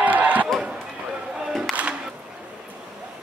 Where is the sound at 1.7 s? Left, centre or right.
Centre.